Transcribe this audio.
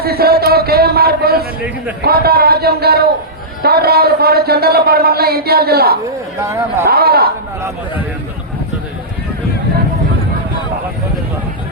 ఆశీస్సులతో KMR bulls కోట రాజ్యం గారు, తోటరావులపాడు, చందర్లపాడు మండలం, ఎన్టీఆర్ జిల్లా. రావాలా?